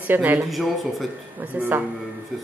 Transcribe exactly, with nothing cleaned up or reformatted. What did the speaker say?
La négligence, en fait. Ouais, c'est ça. Me, me fait.